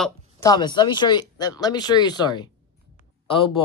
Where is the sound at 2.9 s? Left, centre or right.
Centre.